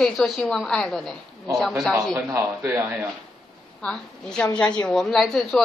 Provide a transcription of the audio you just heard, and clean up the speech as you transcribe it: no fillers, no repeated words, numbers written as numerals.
可以做兴旺爱了呢，你相不相信？很好，很好，对啊，嘿啊。啊，你相不相信？我们来这做。